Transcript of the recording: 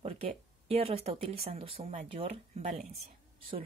Porque hierro está utilizando su mayor valencia.